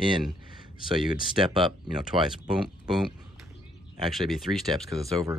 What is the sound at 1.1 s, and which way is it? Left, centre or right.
Speech, centre.